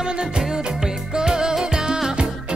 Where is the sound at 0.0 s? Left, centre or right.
Centre.